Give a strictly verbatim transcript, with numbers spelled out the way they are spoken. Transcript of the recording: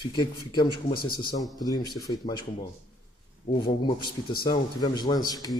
Fiquei, ficamos com uma sensação que poderíamos ter feito mais com bola. Houve alguma precipitação, tivemos lances que